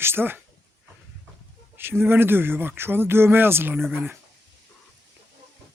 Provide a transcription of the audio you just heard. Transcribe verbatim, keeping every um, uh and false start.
İşte. Şimdi beni dövüyor. Bak şu anda dövmeye hazırlanıyor beni.